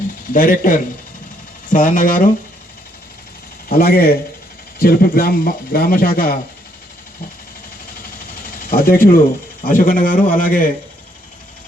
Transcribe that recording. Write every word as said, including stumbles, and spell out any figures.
Director Sadanna గారు, అలాగే చెల్పూర్ గ్రామ గ్రామ శాఖ అధ్యక్షుడు అశోకన్న గారు, అలాగే.